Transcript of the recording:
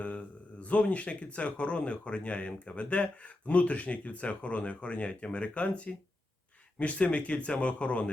Зовнішнє кільце охорони охороняє НКВД, внутрішнє кільце охорони охороняють американці. Між цими кільцями охорони.